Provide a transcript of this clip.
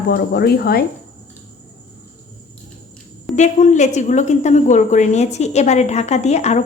বড় বড়ই হয়। দেখুন লেচিগুলো কিন্তু আমি গোল করে নিয়েছি। এবারে ঢাকা দিয়ে আরও